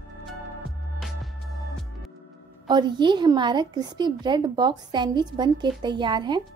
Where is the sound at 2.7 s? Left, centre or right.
Centre.